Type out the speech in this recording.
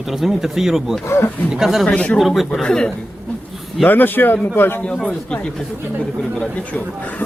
Розумієте, це її робота. Яка зараз буде робити прибирати. Дай на ще одну пачку. Обов'язки, які буде прибирати. Нічого.